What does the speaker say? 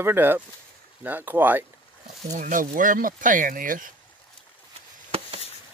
Covered up. Not quite. I want to know where my pan is.